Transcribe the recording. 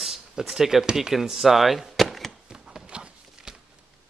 Let's take a peek inside.